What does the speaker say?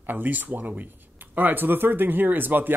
At least one a week. All right, so the third thing here is about the